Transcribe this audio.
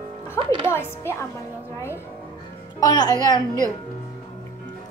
I hope you know I spit on one of those, right? Oh no, I got them new.